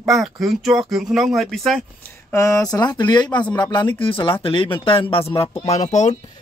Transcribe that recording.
បាទគ្រឿងជ័រគ្រឿងក្នុងហើយពិសេសស្រឡះទលាយបាទសម្រាប់ឡាននេះគឺស្រឡះទលាយមែនតើបាទសម្រាប់ពុកម៉ែបងប្អូន។